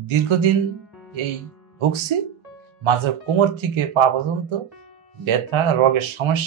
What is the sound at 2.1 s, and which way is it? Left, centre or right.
Speech, right.